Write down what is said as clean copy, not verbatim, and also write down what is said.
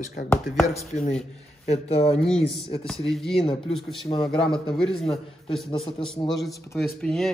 есть как бы это верх спины, это низ, это середина, плюс ко всему она грамотно вырезана, то есть она, соответственно, ложится по твоей спине.